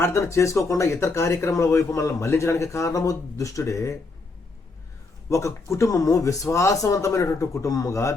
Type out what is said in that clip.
ప్రార్థన చేసుకోకుండా ఇతర కార్యక్రమాల వైపు మనల్ని మళ్లించడానికి కారణము దుష్టుడే. ఒక కుటుంబము విశ్వాసవంతమైనటువంటి కుటుంబముగా,